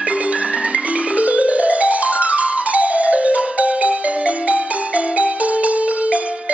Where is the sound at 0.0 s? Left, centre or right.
Right.